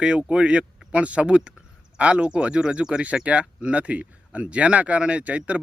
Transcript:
કે એવું કોઈ એક પણ સબૂત આ લોકો હજુ રજૂ કરી શક્યા નથી. અને જેના કારણે ચૈતર